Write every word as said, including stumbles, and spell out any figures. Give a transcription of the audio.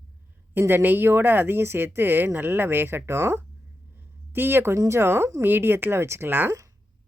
இந்த நெய்யோடு அதையும் சேர்த்து நல்லா வேகட்டும். தீயை கொஞ்சம் மீடியத்தில் வச்சுக்கலாம்.